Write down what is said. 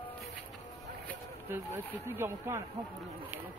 تلقى مكان حفر يعني.